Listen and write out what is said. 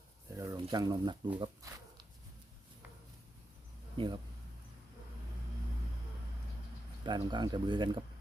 เดี๋ยวเราลองชั่งน้ำหนักดูครับ นี่ครับ ปลาตรงกลางจะเบือกันครับ